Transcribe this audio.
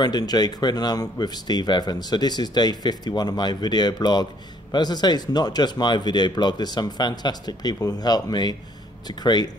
Brendan J. Quinn and I'm with Steve Evans. So this is day 51 of my video blog. But as I say, it's not just my video blog. There's some fantastic people who help me to create